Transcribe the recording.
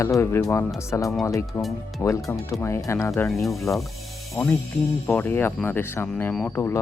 Hello everyone, আসসালামু আলাইকুম। Welcome to my another new vlog. অনেক দিন পরে আপনাদের সামনে মোটো।